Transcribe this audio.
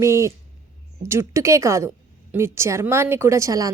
మీ జుట్టుకే కాదు, మీ చర్మాన్ని కూడా చాలా.